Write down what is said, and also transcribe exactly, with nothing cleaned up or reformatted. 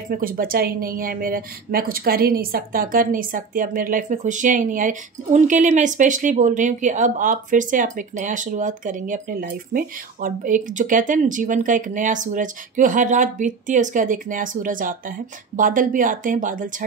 में कुछ बचा ही नहीं है, मेरे मैं कुछ कर ही नहीं सकता, कर नहीं सकती, अब मेरे लाइफ में खुशियाँ ही नहीं आई, उनके लिए मैं स्पेशली बोल रही हूँ कि अब आप फिर से आप एक नया शुरुआत करेंगे अपने लाइफ में। और एक जो कहते हैं ना जीवन का एक नया सूरज, क्योंकि हर रात बीतती है उसके बाद एक नया सूरज आता है, बादल भी आते हैं, बादल छट।